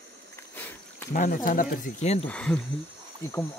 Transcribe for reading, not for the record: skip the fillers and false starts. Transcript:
Mano, se anda persiguiendo. Y como.